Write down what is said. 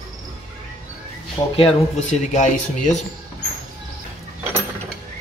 Qualquer um que você ligar é isso mesmo.